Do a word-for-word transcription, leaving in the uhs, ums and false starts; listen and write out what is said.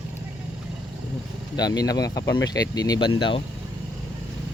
Dami na mga ka-farmers kahit dinibanda oh.